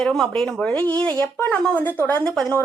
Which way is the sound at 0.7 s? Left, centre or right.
Centre.